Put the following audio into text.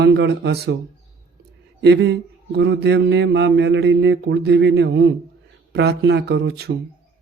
મંગળ હશો એવી ગુરુદેવને, મા મેલડીને, કુળદેવીને હું પ્રાર્થના કરું છું.